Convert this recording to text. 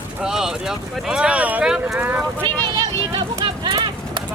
เดี๋ยว สวัสดีครับสวัสดีครับ วิ่งเร็วอีกกับพวกกับค่ะ